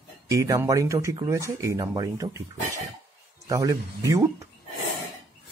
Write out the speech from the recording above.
এই নাম্বারিংটাও ঠিক রয়েছে, এই নাম্বারিংটাও ঠিক রয়েছে। তাহলে বিউট।